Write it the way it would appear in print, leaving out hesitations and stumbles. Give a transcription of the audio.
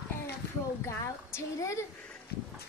And a proglottid.